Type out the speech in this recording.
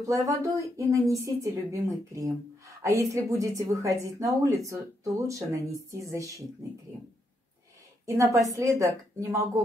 Теплой водой и нанесите любимый крем. А если будете выходить на улицу, то лучше нанести защитный крем. И напоследок не могу